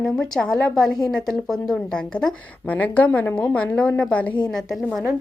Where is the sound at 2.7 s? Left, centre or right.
Left.